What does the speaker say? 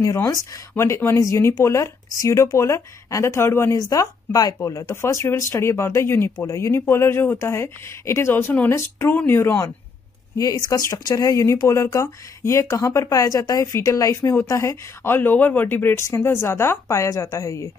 Neurons. One is unipolar, pseudopolar and the third one is the bipolar. तो first we will study about the unipolar. Unipolar जो होता है it is also known as true neuron. ये इसका structure है unipolar का। ये कहाँ पर पाया जाता है? फीटल लाइफ में होता है और लोअर वर्टिब्रेट्स के अंदर ज्यादा पाया जाता है ये।